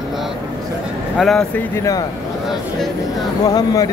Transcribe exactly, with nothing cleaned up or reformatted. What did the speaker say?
Ala sayyidina Muhammad.